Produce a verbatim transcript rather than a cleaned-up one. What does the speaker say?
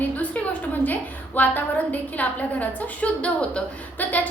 दुसरी गोष्ट म्हणजे वातावरण देखील आपल्या घराचं शुद्ध होतं. तर त्याच्या